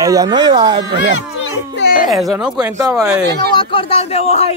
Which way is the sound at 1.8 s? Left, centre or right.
Left.